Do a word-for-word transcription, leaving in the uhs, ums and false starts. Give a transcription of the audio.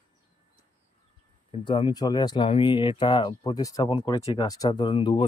কিন্তু আমি চলে আসলাম, আমি এটা প্রতিস্থাপন করেছি গাছটা ধরুন দু।